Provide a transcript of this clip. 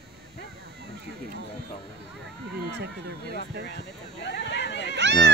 You didn't check with her voice coach? No.